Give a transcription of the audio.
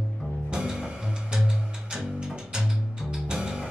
(no speech)